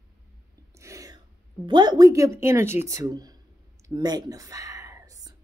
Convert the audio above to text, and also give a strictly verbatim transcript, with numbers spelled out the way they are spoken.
What we give energy to magnifies.